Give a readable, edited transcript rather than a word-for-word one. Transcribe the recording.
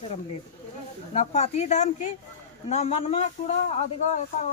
అవసరం లేదు. నాకు ప్రతి దానికి నా మనమ కూడా అదిగో.